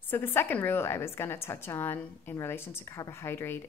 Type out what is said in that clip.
So the second rule I was going to touch on in relation to carbohydrate